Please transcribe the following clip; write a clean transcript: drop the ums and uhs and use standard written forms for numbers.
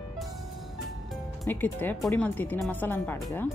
ನೆಕ್ಕಿತ್ತೆ podi ಮಲ್ತಿತ್ತಿನ ಮಸಾಲನ್ ಪಾಡ್ಗ.